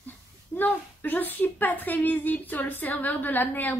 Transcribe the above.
Non, je suis pas très visible sur le serveur de la merde.